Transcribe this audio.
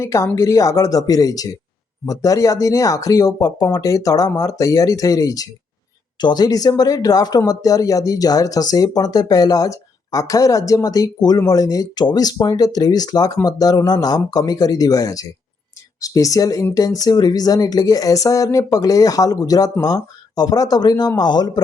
કામગીરી આગળ ધપી રહી છે. મતદાર યાદીને આખરી ઓપ આપવા માટે તડામાર તૈયારી થઈ રહી છે. 4 ડિસેમ્બરે ડ્રાફ્ટ મતદાર યાદી જાહેર થશે, પણ તે પહેલાં જ આખા રાજ્યમાંથી કુલ મળીને 24.23 લાખ મતદારોના નામ કમી કરી દેવાયા છે. Special intensive revision એટલે કે એસઆઈઆરને પગલે હાલ ગુજરાતમાં અફરાતફરીના માહોલ.